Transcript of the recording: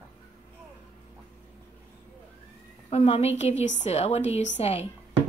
When mommy give you sữa, what do you say?